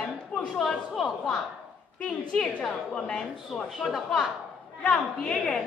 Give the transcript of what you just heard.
不说错话，并借着我们所说的话，让别人。